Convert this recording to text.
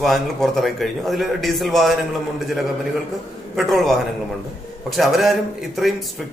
വാഹനങ്ങൾ പുറത്തിറങ്ങി കഴിഞ്ഞു. അതിൽ ഡീസൽ വാഹനങ്ങളുമുണ്ട്, ചില കമ്പനികൾക്ക് പെട്രോൾ വാഹനങ്ങളുമുണ്ട്. പക്ഷെ അവരാരും ഇത്രയും സ്ട്രിക്റ്റ്.